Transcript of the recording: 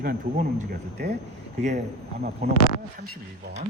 두 번 움직였을 때 그게 아마 번호가 31번.